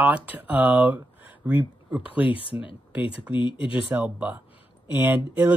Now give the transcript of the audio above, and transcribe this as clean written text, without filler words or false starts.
Replacement, basically Idris Elba. And it looks